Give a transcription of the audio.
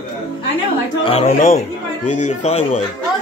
I know. I told I don't know. We need to find one.